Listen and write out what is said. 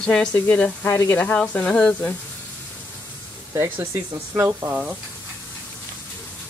Chance to get a house and a husband to actually see some snowfall.